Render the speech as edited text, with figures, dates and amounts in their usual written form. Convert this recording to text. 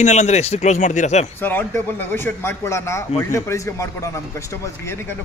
Final ಅಂದರೆ ಎಷ್ಟು close ಮಾಡ್ತೀರಾ sir? Sir, on table negotiate ಮಾಡ್ಕೊಳ್ಳೋಣ, ಒಳ್ಳೆ ಪ್ರೈಸ್ಗೆ ಮಾಡ್ಕೊಡೋಣ ನಮ್ಮ ಕಸ್ಟಮರ್ಸ್ಗೆ. ಏನಕ್ಕೆ?